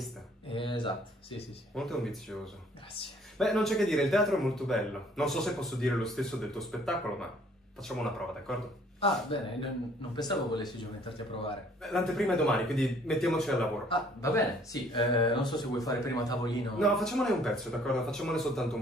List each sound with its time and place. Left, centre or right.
0.5 s a sound: centre
1.8 s speech: centre
9.0 s speech: centre
11.8 s speech: centre
16.7 s speech: centre